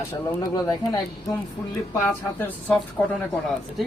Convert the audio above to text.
মাশাআল্লাহ, ওড়নাগুলো দেখেন একদম ফুললি 5 হাতের সফট কটনে করা আছে, ঠিক।